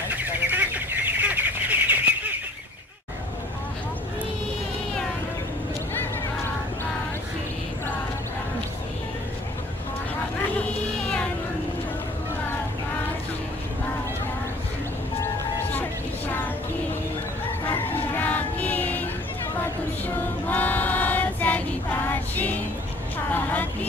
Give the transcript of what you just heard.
কত শোভা চারিপাশে।